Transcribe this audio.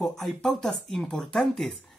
Hay pautas importantes.